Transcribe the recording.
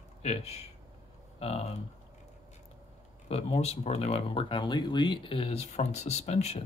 Ish. But most importantly, what I've been working on lately is front suspension.